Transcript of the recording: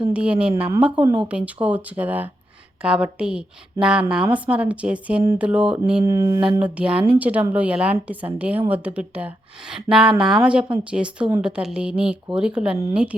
అనే నమ్మకం నువ్వు పెంచుకోవచ్చు కదా. కాబట్టి నా నామస్మరణ చేసేందులో నన్ను ధ్యానించడంలో ఎలాంటి సందేహం వద్దు బిడ్డ. నా నామజపం చేస్తూ ఉండు తల్లి, నీ కోరికలన్నీ.